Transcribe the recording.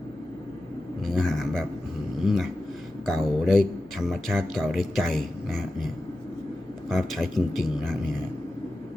เนื้อหาแบบนะเก่าได้ธรรมชาติเก่าได้ใจนะฮะเนี่ย ภาพใช้จริงๆนะเนี่ย